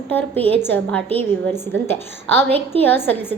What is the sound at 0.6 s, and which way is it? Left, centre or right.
A woman's voice, centre.